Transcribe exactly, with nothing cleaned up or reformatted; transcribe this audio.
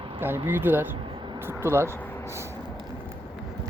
Yani büyüdüler, tuttular.